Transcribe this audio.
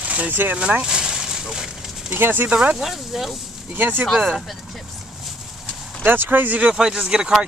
Can you see it in the night? Nope. You can't see the red? What is this? Nope. You can't see the... Salsa for the chips. That's crazy, dude, if I just get a car.